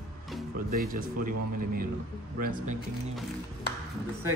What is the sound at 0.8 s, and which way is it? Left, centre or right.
Speech, right.